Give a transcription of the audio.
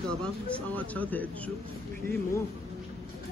가방, 쌍화차, 대추, 커피, 뭐.